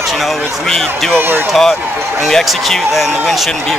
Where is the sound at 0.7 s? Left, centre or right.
Centre.